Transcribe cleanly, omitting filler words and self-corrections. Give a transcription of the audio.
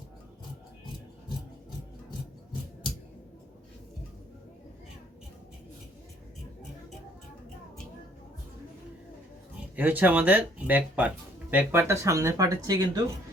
এ হচ্ছে আমাদের back part. Back পার্টটা সামনের পার্টের চেয়ে কিন্তু